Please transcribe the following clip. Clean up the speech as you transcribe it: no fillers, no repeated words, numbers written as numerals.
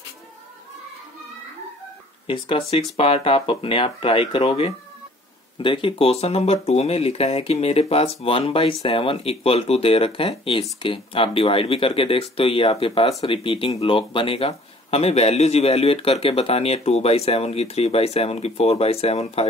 इसका 6 पार्ट आप अपने आप ट्राई करोगे। देखिए क्वेश्चन नंबर 2 में लिखा है कि मेरे पास 1/7 इक्वल टू दे रखा है इसके। आप डिवाइड भी करके देख सकते हो, ये आपके पास रिपीटिंग ब्लॉक बनेगा। हमें वैल्यूज इवेल्युएट करके बतानी है 2/7 की, 3/7 की, 4/7, 5।